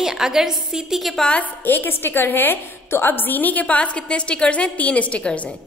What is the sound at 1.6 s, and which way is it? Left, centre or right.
A woman's voice, left.